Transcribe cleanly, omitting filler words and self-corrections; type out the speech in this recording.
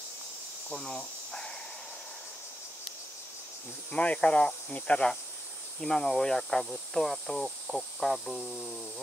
この前から見たら、今の親株とあと子株。